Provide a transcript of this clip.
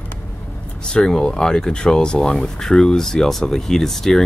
Steering wheel audio controls along with cruise. You also have the heated steering.